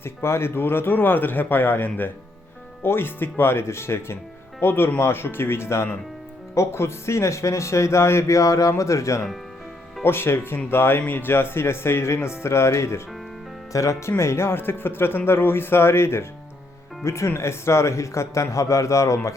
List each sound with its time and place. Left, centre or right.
0.0 s speech: left
4.6 s speech: left
6.5 s speech: left
8.8 s speech: left
10.0 s speech: left
11.0 s speech: left
11.3 s speech: left
13.7 s speech: left
14.2 s speech: left
17.0 s speech: left